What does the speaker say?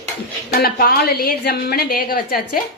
நல்லா பாலிலேயே ஜம்முன்னு வேக வச்சாச்சு.